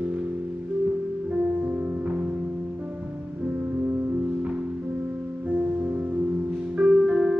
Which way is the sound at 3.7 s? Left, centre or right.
Right.